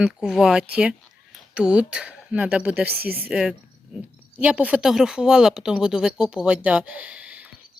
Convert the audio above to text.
Куваті. Тут треба буде всі. Я пофотографувала, потім буду викопувати, да.